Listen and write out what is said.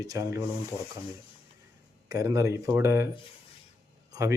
ചാനലുകളൊന്നും തുറക്കാൻ വയ്യ. കാര്യം എന്താ പറയുക, ഇപ്പോൾ ഇവിടെ ആ.